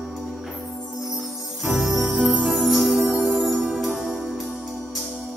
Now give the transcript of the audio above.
(no speech)